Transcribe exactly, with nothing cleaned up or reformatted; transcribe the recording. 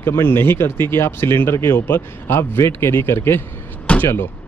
Recommend नहीं करती कि आप सिलेंडर के ऊपर आप वेट कैरी करके चलो।